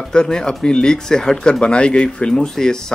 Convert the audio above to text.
अख्तर ने अपनी लीग से हटकर बनाई गई फिल्मों से ये।